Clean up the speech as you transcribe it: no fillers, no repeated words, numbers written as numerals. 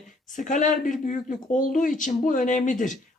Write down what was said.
Skaler bir büyüklük olduğu için bu önemlidir.